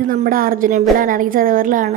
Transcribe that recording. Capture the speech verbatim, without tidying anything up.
നമ്മുടെ അർജുനമ്പിയുടെ അനാർക്കി സെർവറിലാണ്.